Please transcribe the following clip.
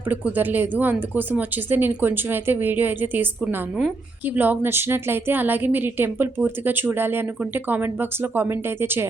అప్పుడు కుదరలేదు. అందుకోసం వచ్చేసి నేను కొంచెం అయితే వీడియో అయితే తీసుకున్నాను. ఈ వ్లాగ్ నచ్చినట్లయితే అలాగే మీరు ఈ టెంపుల్ పూర్తిగా చూడాలి అనుకుంటే కామెంట్ బాక్స్లో కామెంట్ అయితే చేయండి.